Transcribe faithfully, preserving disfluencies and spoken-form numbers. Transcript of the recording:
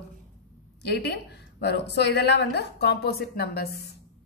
Eighteen வரும். So இதெல்லாம் வந்து காம்போசிட் நம்பர்ஸ்.